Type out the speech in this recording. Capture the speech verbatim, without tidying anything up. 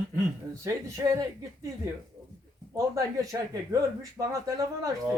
Seydişehir'e gittiydi. Oradan geçerken görmüş, bana telefon açtı.